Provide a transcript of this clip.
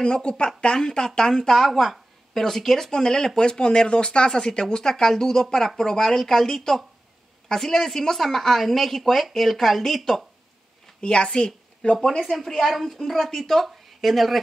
No ocupa tanta, tanta agua. Pero si quieres ponerle, le puedes poner 2 tazas si te gusta caldudo para probar el caldito. Así le decimos en México, ¿eh? El caldito. Y así, lo pones a enfriar un ratito en el